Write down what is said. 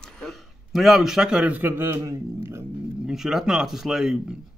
Nu jā, viņš saka, redz, kad viņš ir atnācis, lai